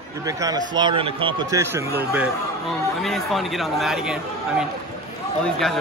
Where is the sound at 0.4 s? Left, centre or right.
Centre.